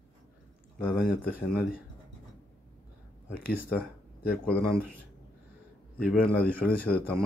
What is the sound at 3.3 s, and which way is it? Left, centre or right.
Speech, left.